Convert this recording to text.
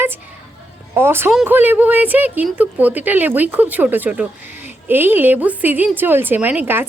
অসংখ্য লেবু হয়েছে, কিন্তু প্রতিটা লেবুই খুব ছোট ছোট। এই লেবুর সিজন চলছে, মানে গাছ।